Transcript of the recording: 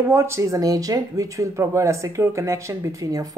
AWatch is an agent which will provide a secure connection between your